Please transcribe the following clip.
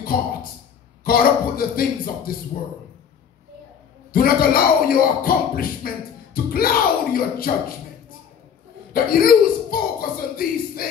Caught up with the things of this world. Do not allow your accomplishment to cloud your judgment. That you lose focus on these things.